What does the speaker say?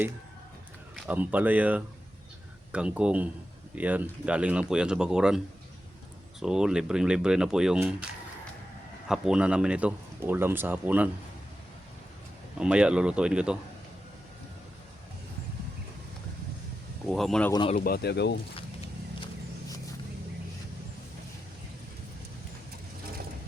Ampalaya, kangkong. Yan, galing lang po yan sa bakuran. So, libreng-libre na po yung hapunan namin ito. Ulam sa hapunan. Mamaya lulutuin ko ito. Kuha muna ako ng alugbati agaw.